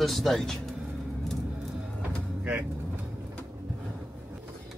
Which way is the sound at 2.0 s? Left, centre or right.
Right.